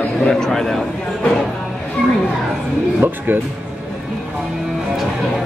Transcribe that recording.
I'm going to try it out. Looks good.